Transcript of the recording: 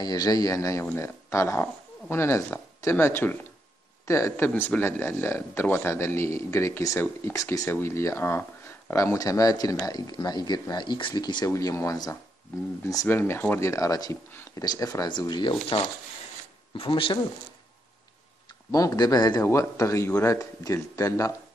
هي جاية هنايا ولا طالعه ولا نازله. تماثل حتى بالنسبة لهاد ال droite هذا اللي y كيساوي x كيساوي ليا 1، راه متماثل مع x اللي كيساوي ليا moins 1 بالنسبة للمحور ديال الاراتيب، حيتاش f راه زوجيه وتا مفهوم الشباب. Donc دابا هذا هو التغيرات ديال الدالة.